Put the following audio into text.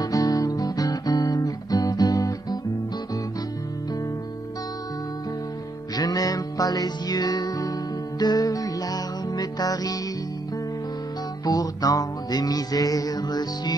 Je n'aime pas les yeux de larmes taries, pourtant des misères.